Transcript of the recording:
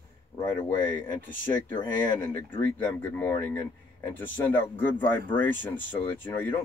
right away, and to shake their hand and to greet them good morning, and to send out good vibrations so that, you know, you don't